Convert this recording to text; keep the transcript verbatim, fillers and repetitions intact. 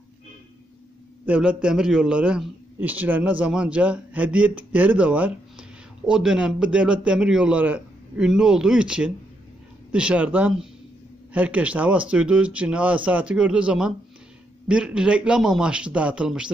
Devlet Demiryolları işçilerine zamanca hediye ettikleri de var. O dönem bu Devlet Demiryolları ünlü olduğu için dışarıdan herkes havas duyduğu için saati gördüğü zaman bir reklam amaçlı dağıtılmıştır.